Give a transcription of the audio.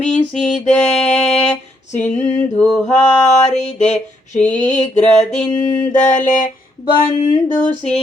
ಸಿಂಧು ಹಾರಿದೆ ಶೀಘ್ರದಿಂದಲೇ ಬಂದು.